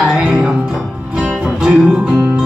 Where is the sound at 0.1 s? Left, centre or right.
Centre.